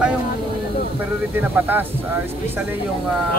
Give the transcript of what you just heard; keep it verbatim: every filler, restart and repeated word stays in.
Yung priority na batas, uh, especially yung uh,